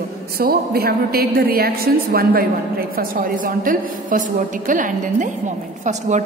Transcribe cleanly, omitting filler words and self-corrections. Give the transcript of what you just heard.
So we have to take the reactions one by one, right? First horizontal, first vertical, and then the moment. First